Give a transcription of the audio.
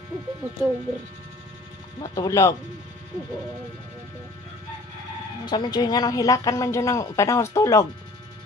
Matulog. Matulog. Sa medyo nga nang hilakan man dyan ng panahon sa tulog.